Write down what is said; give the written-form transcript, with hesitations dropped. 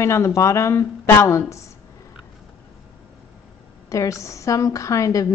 On the bottom, balance. There's some kind of